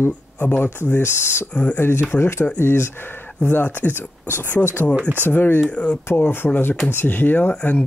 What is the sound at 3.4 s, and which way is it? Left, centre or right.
Speech, left.